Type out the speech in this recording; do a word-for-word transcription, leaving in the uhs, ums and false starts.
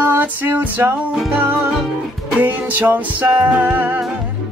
朝走得見創傷。